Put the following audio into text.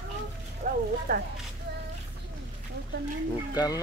Lautan. Lautan mana? Bukan.